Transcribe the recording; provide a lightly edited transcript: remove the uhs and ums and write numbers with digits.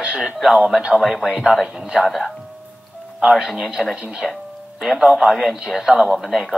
是让我们成为伟大的赢家的。20年前的今天，联邦法院解散了我们内阁。